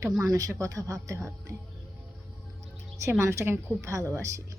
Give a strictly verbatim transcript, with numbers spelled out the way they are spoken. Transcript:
একটা মানুষের কথা ভাবতে ভাবতে। সে মানুষটাকে আমি খুব ভালোবাসি।